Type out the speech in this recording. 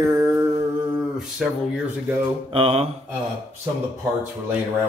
Several years ago, some of the parts were laying around.